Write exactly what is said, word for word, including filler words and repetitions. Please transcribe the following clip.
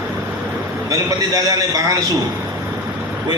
ગણપતિ દાદાને વાહન શું? કોઈ?